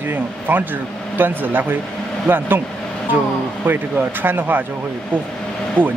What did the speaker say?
防止端子来回乱动，就会这个穿的话就会不稳。